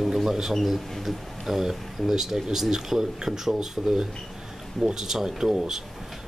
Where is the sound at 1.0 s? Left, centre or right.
Centre.